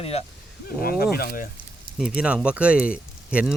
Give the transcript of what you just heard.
นี่แหละ โอ้ หอมครับพี่น้องเลย นี่พี่น้องบ่เคยเห็น